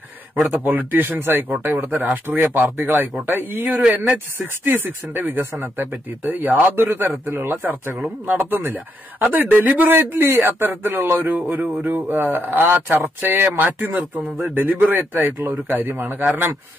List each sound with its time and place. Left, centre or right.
0.5 s speech: right